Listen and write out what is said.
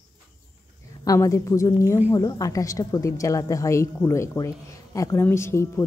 আমাদের পুজোর নিয়ম হলো 28টা প্রদীপ জ্বালাতে হয় এই কুলোয় করে। এখন আমি সেই